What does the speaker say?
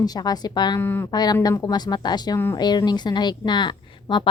Siya kasi parang pakiramdam ko mas mataas yung earnings na.